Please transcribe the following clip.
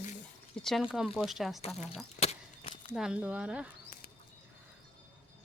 Kitchen compost వేస్తాం కదా, దాని ద్వారా.